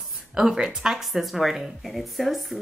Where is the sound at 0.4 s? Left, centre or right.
Centre.